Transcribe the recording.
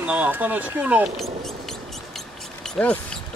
나와. 아빠는 쉽게 올라와. 됐어.